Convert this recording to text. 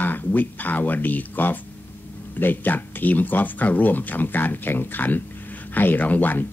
วิภาวดีกอล์ฟ ได้จัดทีมกอล์ฟเข้าร่วมทำการแข่งขันให้รางวัล